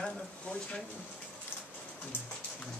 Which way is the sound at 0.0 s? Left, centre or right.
Centre.